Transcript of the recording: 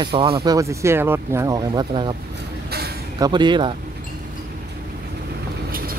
2 นะ เพื่อว่าสิเคลียร์รถหยังออกให้หมดนะครับ ก็พอดีล่ะ